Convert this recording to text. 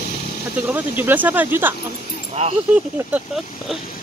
Satu gerobak 17 apa juta?